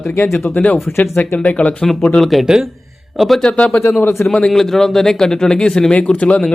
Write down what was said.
ചിത്രത്തിന്റെ official second day collection റിപ്പോർട്ടുകൾക്കായിട്ട്. അപ്പോൾ ചത്താപ്പച്ച എന്ന് പറയുന്ന സിനിമ നിങ്ങൾ ഇതിനോടകം തന്നെ കണ്ടിട്ടുണ്ടെങ്കിൽ സിനിമയെക്കുറിച്ചുള്ള നിങ്ങൾ